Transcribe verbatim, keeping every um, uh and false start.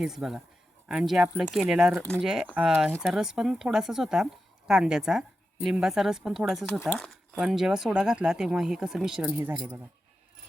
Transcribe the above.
हेच बघा. आणि जे आपलं केलेला र- म्हणजे ह्याचा रस पण थोडासाच होता कांद्याचा, लिंबाचा रस पण थोडासाच होता, पण जेव्हा सोडा घातला तेव्हा हे कसं मिश्रण हे झाले बघा.